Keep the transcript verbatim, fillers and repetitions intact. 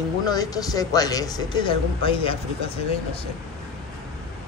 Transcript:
Ninguno de estos sé cuál es. Este es de algún país de África, se ve, no sé.